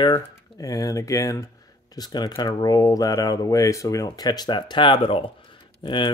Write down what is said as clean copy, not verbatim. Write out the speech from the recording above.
And again, just going to kind of roll that out of the way so we don't catch that tab at all. And